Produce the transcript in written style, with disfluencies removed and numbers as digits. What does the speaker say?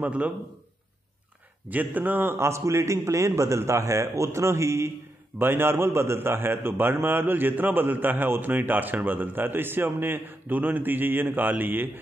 मतलब जितना osculating plane बदलता है उतना ही बाइनॉर्मल बदलता है, तो बाइनॉर्मल जितना बदलता है उतना ही टार्शन बदलता है। तो इससे हमने दोनों नतीजे ये निकाल लिए।